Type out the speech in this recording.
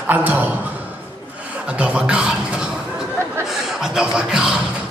Antò, Antò, fa caldo, Antò, fa caldo.